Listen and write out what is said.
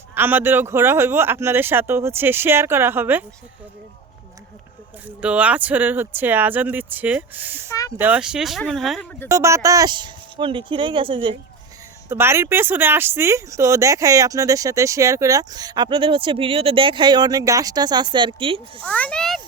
আমাদেরও ঘোরা হইব, আপনাদের সাথেও হচ্ছে শেয়ার করা হবে। তো আছরের হচ্ছে আজান দিচ্ছে, দেওয়া শেষ মনে হয়। তো বাতাস পন্ডি খিরেই গেছে যে। তো বাড়ির পেছনে আসছি, তো দেখাই আপনাদের সাথে শেয়ার করে, আপনাদের হচ্ছে ভিডিওতে দেখাই অনেক গাছ টাছ আছে আর কি। অনেক।